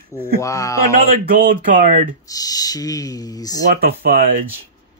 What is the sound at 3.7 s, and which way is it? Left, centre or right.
Speech, right.